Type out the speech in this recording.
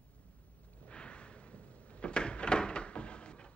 (no speech)